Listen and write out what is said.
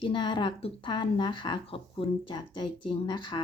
ที่น่ารักทุกท่านนะคะ ขอบคุณจากใจจริงนะคะ